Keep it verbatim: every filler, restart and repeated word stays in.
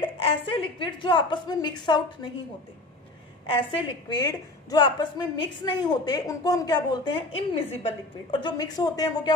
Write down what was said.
ऐसे लिक्विड जो आपस में मिक्स आउट नहीं होते, ऐसे लिक्विड जो आपस में मिक्स नहीं होते उनको हम क्या बोलते हैं, इमिजिबल लिक्विड। और जो मिक्स होते हैं वो क्या